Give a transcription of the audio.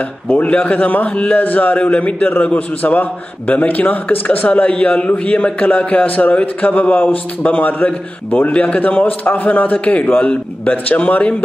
በወልዲያ ከተማ ለዛሬው ለሚደረገው ስብሰባ በመኪና ቅስቀሳ ላይ ያሉ የመከላከያ ሰራዊት ከበባ ውስጥ በማድረግ በወልዲያ ከተማ ውስጥ አፈና ተካሂዷል። በተጨማሪም።